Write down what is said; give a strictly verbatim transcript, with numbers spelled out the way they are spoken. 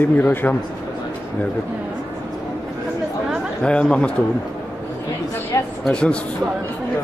Nebengeräusche haben. Ja, gut. Ja, ja, machen wir es da oben. Weil sonst.